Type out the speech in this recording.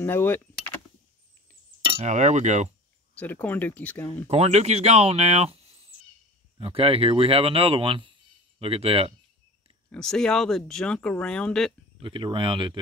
Know it. Now there we go. So the corn dookie's gone. Corn dookie's gone now. Okay, here we have another one. Look at that. And see all the junk around it? Look at around it.